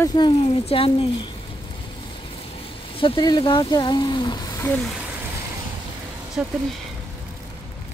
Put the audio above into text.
नहीं, चैन नहीं। छतरी लगा के आए हैं, ये छतरी।